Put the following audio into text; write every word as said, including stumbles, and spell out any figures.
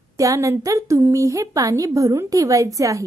त्यानंतर तुम्ही हे पाणी भरून ठेवायचे आहे.